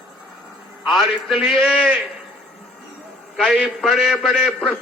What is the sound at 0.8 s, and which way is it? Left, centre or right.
A man's voice, centre.